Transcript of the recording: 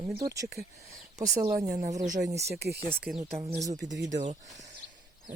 Помідорчики, посилання на врожайність яких я скину там внизу під відео.